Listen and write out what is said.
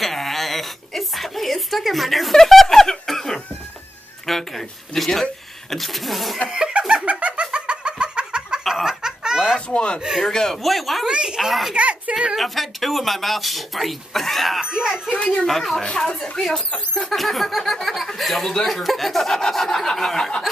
It's stuck in my nose. Okay. Did you get it? Last one. Here we go. Wait, why was you got two? I've had two in my mouth. You had two in your mouth. Okay. How does it feel? Double decker. That sucks.